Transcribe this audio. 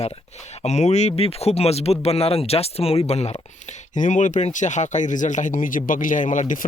मुळी बी खूप मजबूत बनणार आणि जास्त मुळी बनणार. निंबोळी पेंटचे हा काही रिझल्ट आहेत, मी जे बघले आहे, मला डिफरन्स.